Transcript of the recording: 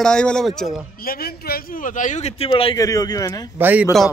पढ़ाई वाला बच्चा था। 11th 12th में बताइए कितनी पढ़ाई करी होगी मैंने। भाई। टॉप।